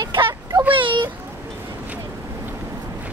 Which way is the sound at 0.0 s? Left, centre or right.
Right.